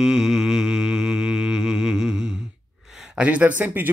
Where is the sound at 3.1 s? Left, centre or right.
Centre.